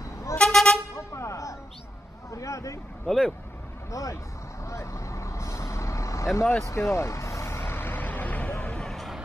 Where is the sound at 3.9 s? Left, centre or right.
Left.